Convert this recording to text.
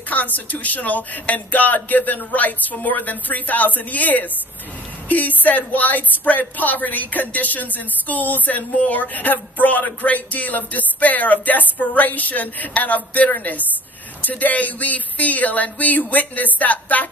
Constitutional and God-given rights for more than 3,000 years. He said widespread poverty conditions in schools and more have brought a great deal of despair, of desperation, and of bitterness. Today we feel and we witness that back.